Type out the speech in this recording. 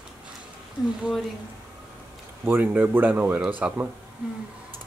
Boring. Boring र बुढा नभएर साथमा।